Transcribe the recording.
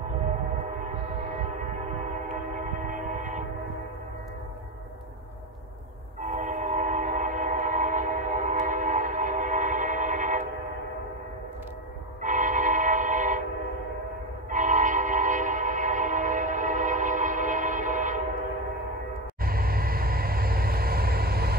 (no speech)